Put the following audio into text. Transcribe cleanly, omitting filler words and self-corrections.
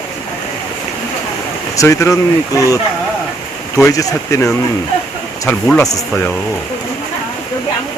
저희들은 그 도회지 살 때는 잘 몰랐었어요.